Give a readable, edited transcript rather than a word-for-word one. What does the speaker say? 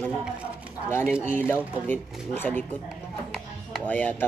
Ano, wala na yung ilaw pag yung sa likod. O kaya.